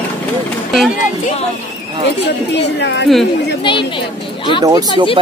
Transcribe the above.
130 लगा। ये डॉट्स के ऊपर।